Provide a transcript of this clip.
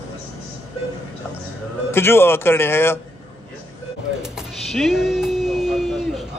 Could you cut it in half? Sheesh.